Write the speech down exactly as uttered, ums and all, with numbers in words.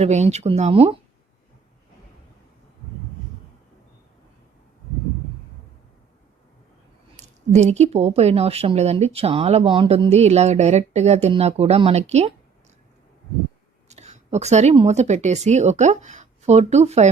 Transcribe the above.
వేయించుకుందాము. దీనికి పోపు అయిన అవసరం లేదండి, చాలా బాగుంటుంది ఇలా డైరెక్ట్గా తిన్నా కూడా మనకి. ఒకసారి మూత పెట్టేసి ఒక four to five.